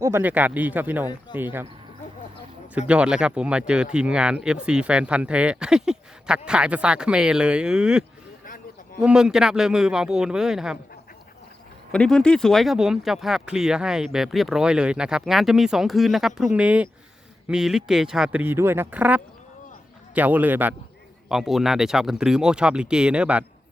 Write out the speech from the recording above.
โอ้บรรยากาศดีครับพี่น้องนี่ครับ สุดยอดเลยครับ ผมมาเจอทีมงาน FC แฟนพันธ์แท้ ทักทายภาษาเขมรเลยเออ ว่ามึงจะนับเลยมือมองปูนเว้ยนะครับ วันนี้พื้นที่สวยครับผมเจ้าภาพเคลียร์ให้แบบเรียบร้อยเลยนะครับ งานจะมี 2 คืนนะครับ พรุ่งนี้ มีลิเกชาตรีด้วยนะครับ แจ๋วเลยบัตรปองปูนน่าได้ชอบกันตรีมโอ้ชอบลิเกเนอะบัตร